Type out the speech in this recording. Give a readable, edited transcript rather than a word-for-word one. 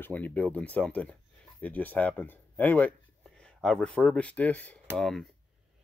When you're building something, it just happens. Anyway, I refurbished this.